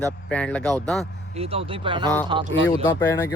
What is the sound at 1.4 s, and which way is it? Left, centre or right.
Speech, centre.